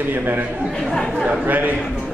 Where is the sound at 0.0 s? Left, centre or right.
Right.